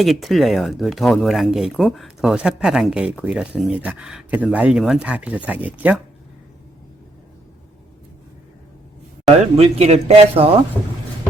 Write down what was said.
색이 틀려요. 더 노란 게 있고 더 새파란 게 있고 이렇습니다. 그래서 말리면 다 비슷하겠죠. 물기를 빼서.